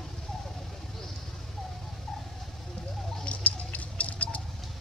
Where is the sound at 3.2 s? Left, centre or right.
Left.